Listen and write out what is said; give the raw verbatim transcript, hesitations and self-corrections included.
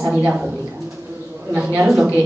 Sanidad pública. Imaginaros lo que